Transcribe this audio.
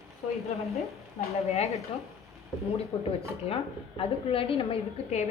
So இதில் வந்து நல்லா வேகட்டும், மூடி போட்டு வச்சுக்கலாம். அதுக்குள்ளாடி நம்ம இதுக்கு தேவை.